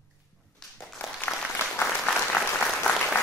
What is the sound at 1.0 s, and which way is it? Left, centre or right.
Applause, left.